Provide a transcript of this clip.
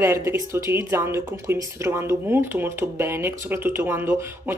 Verde che sto utilizzando e con cui mi sto trovando molto molto bene, soprattutto quando ho